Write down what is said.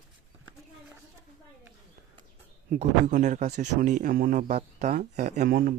গোপীগণের কাছে শুনি এমন বার্তা, এমন।